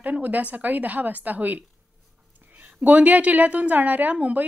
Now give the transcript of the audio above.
उद्या सकाळी 10 वाजता होईल. गोंदिया जिल्ह्यातून जाणाऱ्या मुंबई.